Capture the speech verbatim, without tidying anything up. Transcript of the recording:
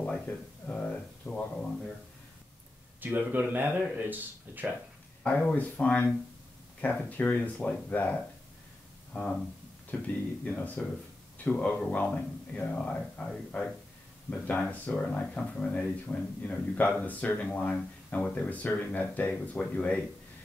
Like it uh, to walk along there. Do you ever go to Mather? It's a trek. I always find cafeterias like that um, to be, you know, sort of too overwhelming. You know, I, I, I'm a dinosaur, and I come from an age when, you know, you got in the serving line and what they were serving that day was what you ate.